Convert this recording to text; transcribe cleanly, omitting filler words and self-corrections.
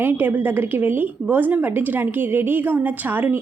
Dining table దగ్గరికి వెళ్ళి భోజనం వడ్డించడానికి రెడీగా ఉన్న చారుని.